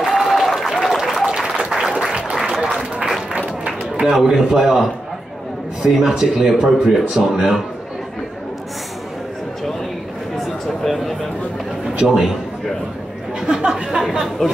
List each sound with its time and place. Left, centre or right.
0.0 s applause: centre
1.2 s applause: centre
4.0 s a man's voice: centre
5.9 s a man's voice: centre
10.4 s a sound: centre
13.4 s chatter: centre
13.8 s speech: centre
14.4 s speech: centre